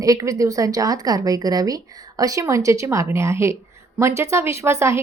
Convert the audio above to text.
21 दिवसांच्या आत कारवाई करावी, अशी मंचची मागणी आहे. मंचचा विश्वास आहे.